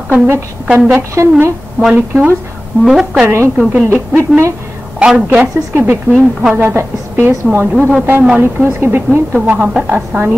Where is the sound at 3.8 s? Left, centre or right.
Right.